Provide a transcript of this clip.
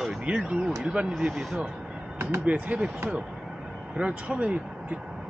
릴도 일반 릴에 비해서 2배, 3배 커요. 그래서 처음에 이렇게.